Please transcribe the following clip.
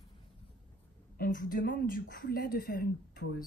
On vous demande du coup là de faire une pause.